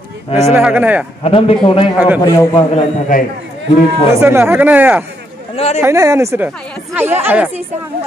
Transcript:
नोंसोरलाय हागोन हाया? हादान बेखेवनाय हाबाफारियाव बाहागो लानो थाखाय गुरै। नोंसोरलाय हागोन हाया? हायो ना हाया नोंसोरो? हायो।